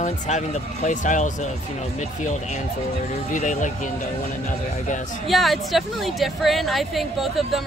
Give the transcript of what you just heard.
Having the play styles of, you know, midfield and forward, or do they link into one another, I guess? Yeah, it's definitely different. I think both of them